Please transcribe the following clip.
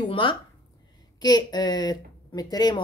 Piuma che metteremo.